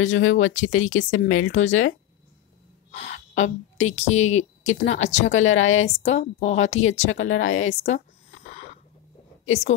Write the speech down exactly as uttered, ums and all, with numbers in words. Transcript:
जो है वो अच्छी तरीके से मेल्ट हो जाए। अब देखिए कितना अच्छा कलर आया इसका, बहुत ही अच्छा कलर आया इसका। इसको।